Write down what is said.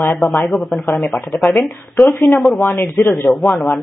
App বা MyGov open ফোরামে পাঠাতে পারবেন। Toll free number 180011।